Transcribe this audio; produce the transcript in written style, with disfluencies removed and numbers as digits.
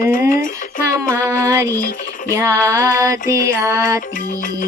हमारी याद आती।